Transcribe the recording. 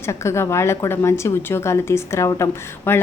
చక్కగా వాళ్ళకు కూడా మంచి ఉద్యోగాలు తీసుకురావటం, వాళ్ళ.